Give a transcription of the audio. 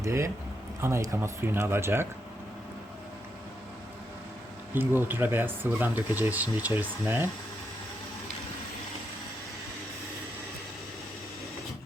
Ana yıkama suyunu alacak. Bingo Ultra beyaz sıvıdan dökeceğiz şimdi içerisine.